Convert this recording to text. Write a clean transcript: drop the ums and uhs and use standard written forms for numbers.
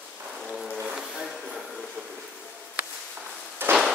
Рожканського Шатурського.